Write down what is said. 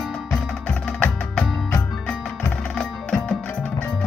(no speech)